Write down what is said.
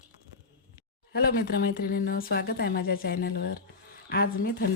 Hello मित्रमैत्रिणींनो, स्वागत आहे माझ्या चॅनलवर. आज मी थंड.